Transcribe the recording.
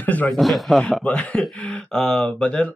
It's right there. But then.